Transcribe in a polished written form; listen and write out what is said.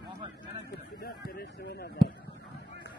Сюда, скорее всего, назад.